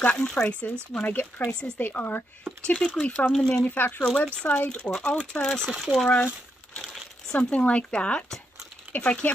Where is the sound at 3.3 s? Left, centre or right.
Centre.